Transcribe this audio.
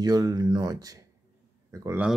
Noche. Recordando.